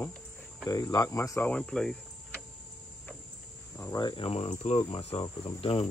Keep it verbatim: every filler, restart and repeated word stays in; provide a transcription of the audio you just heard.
Okay, lock my saw in place. All right, and I'm gonna unplug my saw because I'm done.